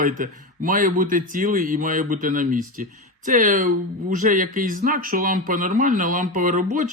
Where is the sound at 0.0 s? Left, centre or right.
Right.